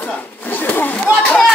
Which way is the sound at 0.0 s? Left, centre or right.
Left.